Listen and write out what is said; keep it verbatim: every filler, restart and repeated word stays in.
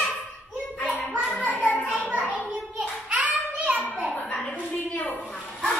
You get one on the table and you get any of them. Bạn ấy không đi nghe.